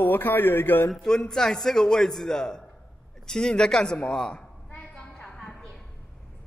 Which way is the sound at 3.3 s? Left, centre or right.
Centre.